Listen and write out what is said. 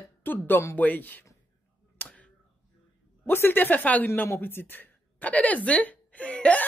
Tout dòm bwè. Bon, si l te fè farin nan mon pitit. Gade de zen.